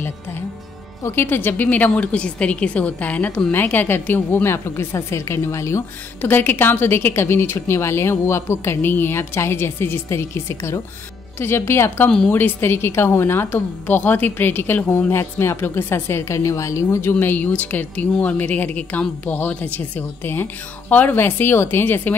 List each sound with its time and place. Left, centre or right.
1.0 s a woman's voice: left
6.2 s a woman's voice: left
12.3 s a woman's voice: left
12.5 s a woman's voice: left
15.0 s a woman's voice: left
17.1 s a woman's voice: left